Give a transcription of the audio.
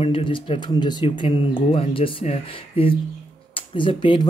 This platform, just you can go and just is a paid.